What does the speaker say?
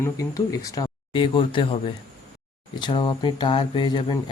কিন্তু extra pay করতে হবে। এছাড়াও আপনি টায়ার পেয়ে যাবেন।